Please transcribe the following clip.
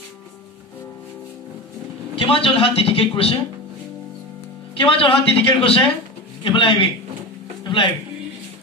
Kiman jon hat dedicate kurise? Kiman jon hat dedicate kurise? Ephale ahibi. Ephale ahibi.